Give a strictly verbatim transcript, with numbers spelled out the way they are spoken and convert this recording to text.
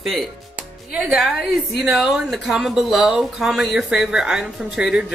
Fit. Yeah, guys, you know, in the comment below, comment your favorite item from Trader Joe's.